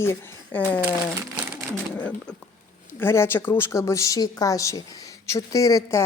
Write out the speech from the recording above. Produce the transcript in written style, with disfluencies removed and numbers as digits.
Гаряча кружка, борщі, каші, 4